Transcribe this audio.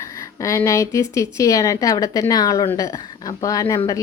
Nightie stitch ചെയ്യാനായിട്ട് അവിടെ തന്നെ ആളുണ്ട്. അപ്പോൾ ആ നമ്പറിൽ.